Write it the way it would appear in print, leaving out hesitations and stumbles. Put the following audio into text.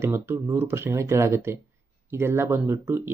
ಮತ್ತು 100 ಪ್ರಶ್ನೆಗಳನ್ನ ಕೇಳಲಾಗುತ್ತೆ. ಇದೆಲ್ಲ ಬಂದ್ಬಿಟ್ಟು.